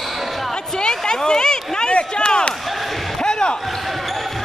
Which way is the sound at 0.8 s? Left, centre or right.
Left.